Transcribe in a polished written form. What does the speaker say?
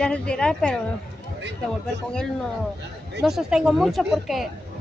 Retirar, pero de volver con él no sostengo mucho porque.